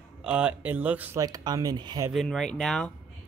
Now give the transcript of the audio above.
It looks like I'm in heaven right now.